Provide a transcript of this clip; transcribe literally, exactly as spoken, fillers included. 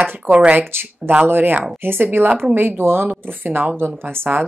Correct da L'Oreal. Recebi lá pro meio do ano, pro final do ano passado.